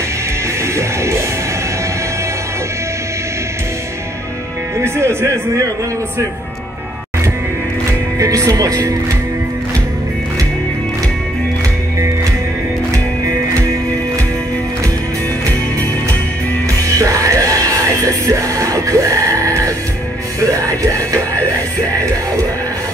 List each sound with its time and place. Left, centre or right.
4.7 s speech: right
8.2 s speech: right
17.0 s music: right